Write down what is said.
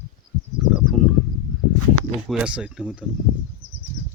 तर आपण बघू या साईडनं मित्रांनो.